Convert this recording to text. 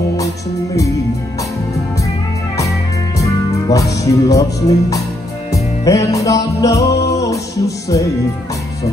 To me. But she loves me, and I know she'll save.